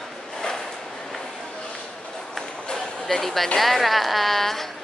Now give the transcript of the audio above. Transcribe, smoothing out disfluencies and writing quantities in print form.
Udah di bandara.